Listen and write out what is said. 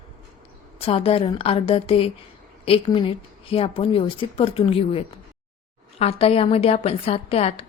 साधारण अर्धा ते 1 मिनिट हे आपण व्यवस्थित परतून घेऊयात. आता यामध्ये आपण 7 ते 8.